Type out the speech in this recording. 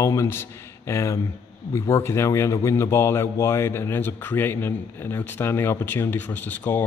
Moments, we work it down, we end up winning the ball out wide, and it ends up creating an outstanding opportunity for us to score.